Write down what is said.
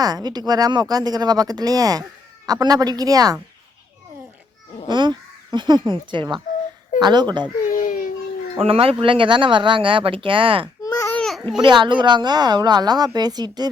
வீட்டுக்கு வராமல் உட்காந்துக்கிறவா பக்கத்துலேயே? அப்படின்னா படிக்கிறியா? ம், சரி வா, அழுகக்கூடாது. உன்ன மாதிரி பிள்ளைங்க தானே வர்றாங்க படிக்க, இப்படி அழுகுறாங்க. அவ்வளோ அழகாக பேசிட்டு.